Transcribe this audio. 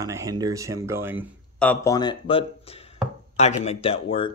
Kind of hinders him going up on it, but I can make that work.